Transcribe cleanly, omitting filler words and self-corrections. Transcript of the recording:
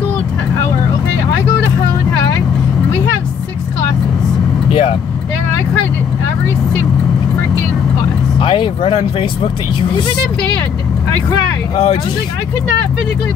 Hour, okay? I go to Highland High, and we have 6 classes. Yeah. And I cried in every single freaking class. I read on Facebook that you... Even in band, I cried. Oh, I was like, I could not physically